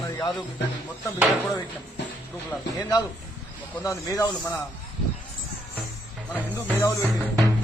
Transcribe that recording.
కాదు, దాన్ని మొత్తం బిల్డప్ కూడా పెట్టినాం గ్రూపులలో. ఏం కాదు, కొంతమంది మేధావులు, మన హిందూ మేధావులు పెట్టింది.